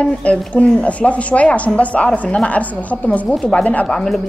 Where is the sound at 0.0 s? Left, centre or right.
Left.